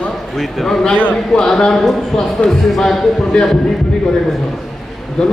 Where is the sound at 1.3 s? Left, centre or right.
Centre.